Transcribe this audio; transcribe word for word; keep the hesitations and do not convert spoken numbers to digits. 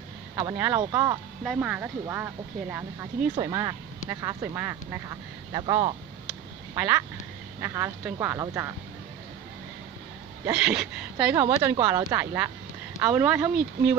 แต่วันนี้เราก็ได้มาก็ถือว่าโอเคแล้วนะคะ ที่นี่สวยมากนะคะ สวยมากนะคะ แล้วก็ ไปละ นะคะ จนกว่าเราจะ อย่าใช้ใช้คำว่าจนกว่าเราจะอีกแล้ว เอาเป็นว่าถ้ามีมี